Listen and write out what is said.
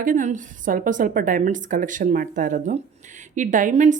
ಹಾಗೆ ನಾನು ಸ್ವಲ್ಪ ಸ್ವಲ್ಪ ಡೈಮಂಡ್ಸ್ ಕಲೆಕ್ಷನ್ ಮಾಡ್ತಾ ಇರೋದು. ಈ ಡೈಮಂಡ್ಸ್.